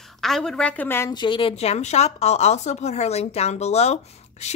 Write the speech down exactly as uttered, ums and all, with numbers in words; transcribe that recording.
I would recommend Jaded Gem Shop. I'll also put her link down below. She